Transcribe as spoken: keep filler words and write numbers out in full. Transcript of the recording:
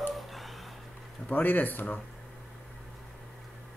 やっぱアリレスだな。